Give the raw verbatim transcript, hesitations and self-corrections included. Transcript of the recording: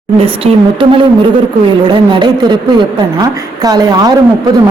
இந்த ஸ்ரீ முத்துமலை முருகர் கோயிலோட நடை திறப்பு எப்போனா காலை ஆறு முப்பது.